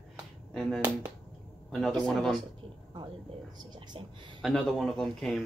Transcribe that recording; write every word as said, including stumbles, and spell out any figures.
And then another one of them. Oh, it's the exact same. Another one of them came.